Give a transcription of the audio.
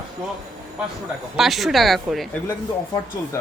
500 টাকা। 500 টাকা করে। এগুলো কিন্তু অফার চলতে।